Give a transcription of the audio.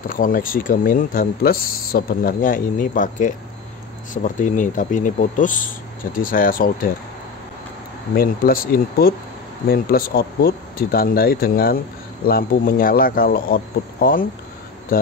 Terkoneksi ke min dan plus. Sebenarnya ini pakai seperti ini, tapi ini putus, jadi saya solder. Min plus input, min plus output ditandai dengan lampu menyala kalau output on.